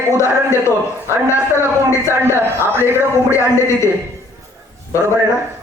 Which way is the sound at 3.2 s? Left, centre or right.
Left.